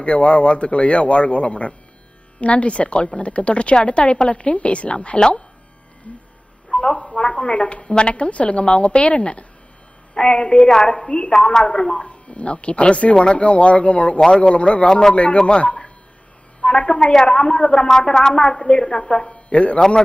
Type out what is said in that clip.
வாழ்த்துக்கள் ஐயா, வாழ்க வளமுடன். நன்றி சார் கால் பண்ணதுக்கு. தொடர்ச்சி அடுத்த அழைப்பாளர்களையும் பேசலாம். ஹலோ. ஹலோ, வணக்கம் மேடம். வணக்கம், சொல்லுங்கம்மா, உங்க பேர் என்ன? என் பேரு அரசி, ராமநாதபுரம். ஓகே. அரசி வணக்கம், வாழ்க வளமுடன். ராம்நாட்ல எங்கம்மா? வணக்கம் ஐயா, ராமநாதபுரம் மாவட்டம் ராமநாதத்துல இருக்கேன் சார். ராம்நாட்.